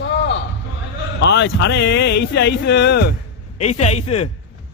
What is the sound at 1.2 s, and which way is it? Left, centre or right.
Speech, left.